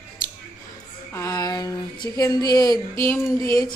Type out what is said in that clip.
আর chicken দিয়ে ডিম দিয়ে।